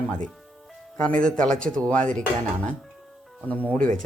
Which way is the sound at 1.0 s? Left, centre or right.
Centre.